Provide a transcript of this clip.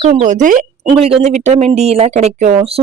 போது உங்களுக்கு வந்து விட்டமின் டி எல்லாம் கிடைக்கும்.